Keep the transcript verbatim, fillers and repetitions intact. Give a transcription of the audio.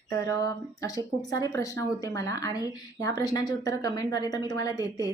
तर अ, असे खूप सारे प्रश्न होते मला आणि ह्या प्रश्नांची उत्तरं कमेंटद्वारे तर मी तुम्हाला देते.